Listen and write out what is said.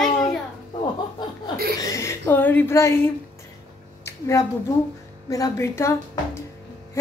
और इब्राहिम मेरा बुबू, मेरा बेटा।